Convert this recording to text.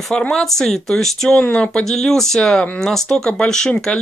Информацией, то есть он поделился настолько большим количеством.